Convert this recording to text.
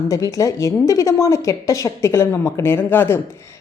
அந்த வீட்டில் எந்த விதமான கெட்ட சக்திகளும் நமக்கு நெருங்காது.